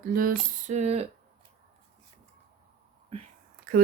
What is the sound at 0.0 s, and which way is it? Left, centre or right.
Speech, right.